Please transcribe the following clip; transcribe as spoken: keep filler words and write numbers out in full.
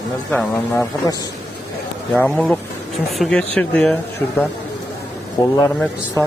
Nerede lan arkadaş? Yağmurluk tüm su geçirdi ya şuradan. Kollarım hep ıslandı.